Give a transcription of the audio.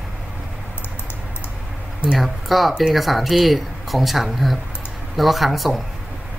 นี่ครับ ก็เป็นเอกสารที่ของฉันครับ แล้วก็ค้างส่ง